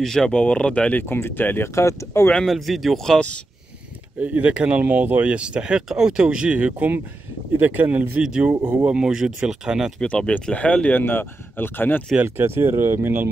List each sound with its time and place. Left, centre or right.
0.0 s speech: centre
1.0 s speech: left
1.8 s speech: left
2.5 s speech: centre
4.2 s speech: right
8.2 s speech: centre
10.0 s speech: centre
11.0 s speech: left
12.2 s speech: right